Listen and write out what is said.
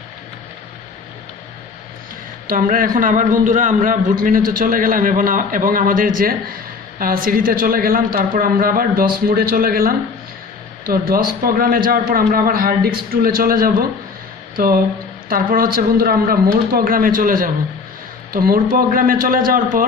তো আমরা এখন আবার বন্ধুরা আমরা বুট মেনুতে চলে গেলাম এবং আমাদের যে সিডিতে চলে গেলাম। তারপর আমরা আবার ডস মোডে চলে গেলাম। তো ডস প্রোগ্রামে যাওয়ার পর আমরা আবার হার্ড ডিস্ক টুলে চলে যাব। তো তারপর হচ্ছে বন্ধুরা আমরা মোর প্রোগ্রামে চলে যাব। তো মোর প্রোগ্রামে চলে যাওয়ার পর